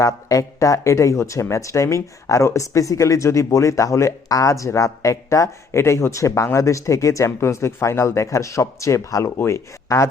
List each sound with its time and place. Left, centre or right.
0.0 s speech: left